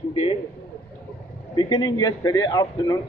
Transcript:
Today, beginning yesterday afternoon.